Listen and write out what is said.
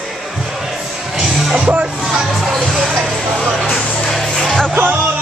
Of course. Of course.